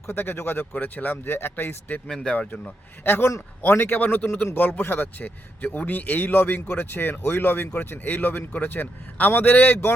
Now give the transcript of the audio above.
থেকে যোগাযোগ করেছিলাম যে একটা স্টেটমেন্ট দেওয়ার জন্য। এখন অনেকে আবার নতুন নতুন গল্প সাজাচ্ছে যে উনি এই লবিং করেছেন, ওই লবিং করেছেন, এই লবিং করেছেন। আমাদের এই।